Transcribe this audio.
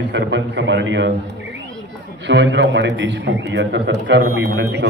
सरपंच माननीय शिवाजीराव माने देशमुख यांचा सत्कार मी विनंती करतो.